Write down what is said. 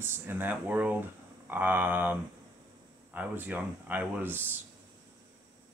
In that world, I was young. I was